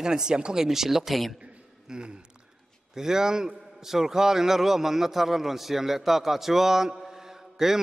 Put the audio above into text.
An siam khawngaih min hrilh lawk thei em? Tihian sorkar in a ruahmanna thar an rawn siam leh takah chuan.